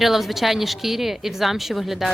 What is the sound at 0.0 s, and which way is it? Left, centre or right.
Speech, centre.